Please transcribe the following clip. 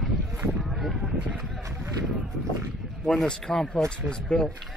When this complex was built.